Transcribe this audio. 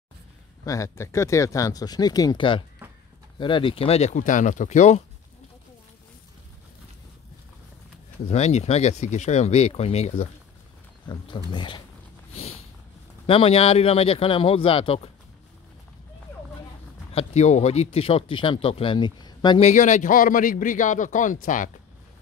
Mehettek kötéltáncos Nikinkkel. Rediki, megyek utánatok, jó? Ez mennyit megeszik, és olyan vékony még ez a... Nem tudom miért. Nem a nyárira megyek, hanem hozzátok. Hát jó, hogy itt is, ott is nem tudok lenni. Meg még jön egy harmadik brigád a kancák.